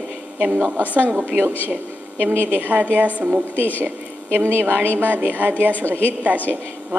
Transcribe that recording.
એમનો અસંગ ઉપયોગ છે, એમની દેહાધ્યાસ મુક્તિ છે, એમની વાણીમાં દેહાધ્યાસ રહિતતા છે.